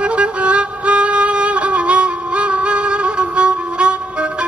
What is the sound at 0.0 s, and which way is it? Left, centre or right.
Music, right.